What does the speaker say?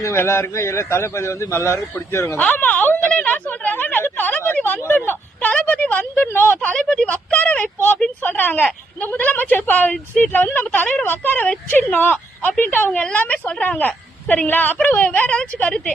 எல்லாருக்குமே இல்ல, தளபதி வந்து எல்லாருக்கும் பிடிச்சிருங்க. ஆமா, அவங்களே என்ன சொல்றாங்க, நாங்க தளபதி வந்துடணும், தளபதி வந்துடணும், தளபதி உக்கார வைப்போம் அப்படின்னு சொல்றாங்க. இந்த முதலமைச்சர் சீட்ல வந்து நம்ம தலைவரை உக்கார வச்சிடணும் அப்படின்ட்டு அவங்க எல்லாமே சொல்றாங்க. சரிங்களா? அப்புறம் வேற ஏதாச்சும் கருத்து?